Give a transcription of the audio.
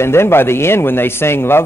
And then by the end, when they sing Love